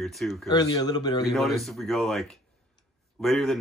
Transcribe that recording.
Too, earlier, a little bit earlier. We notice if we go like later than